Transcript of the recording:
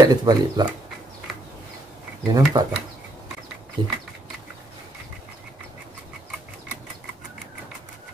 Dia terbalik pula. Dia nampak tak? Okey.